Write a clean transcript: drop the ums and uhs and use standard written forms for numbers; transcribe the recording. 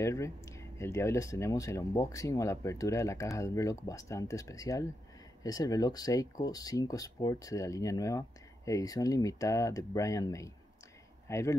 El día de hoy les tenemos el unboxing o la apertura de la caja de un reloj bastante especial. Es el reloj Seiko 5 Sports de la línea nueva, edición limitada de Brian May. Hay